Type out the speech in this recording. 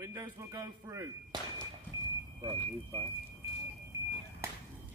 Windows will go through. Bro, move back.